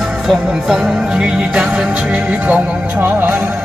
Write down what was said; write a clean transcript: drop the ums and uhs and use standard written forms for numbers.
风风雨雨战争去共传。